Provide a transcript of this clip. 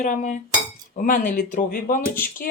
У мене літрові баночки.